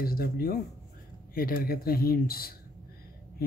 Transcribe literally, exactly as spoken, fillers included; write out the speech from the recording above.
S W এটার ক্ষেত্রে hints.